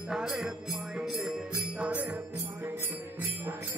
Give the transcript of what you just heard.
Vitthal Rakhumai, Jai Jai Vitthal Rakhumai.